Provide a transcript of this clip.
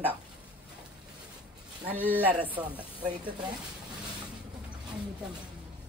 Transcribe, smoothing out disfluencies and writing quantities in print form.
നല്ല രസമുണ്ട്. റേറ്റ് എത്രയാ? 550.